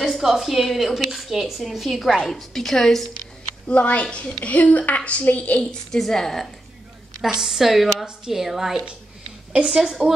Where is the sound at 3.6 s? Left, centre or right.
Left.